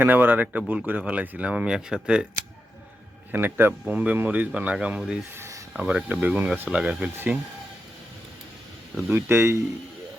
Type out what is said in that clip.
এখানে আবার আরেকটা ভুল করে ফেলাইছিলাম আমি একসাথে। এখানে একটা বোম্বে মরিচ বা নাগা মরিচ, আবার একটা বেগুন গাছ লাগাই ফেলছি। তো দুইটাই।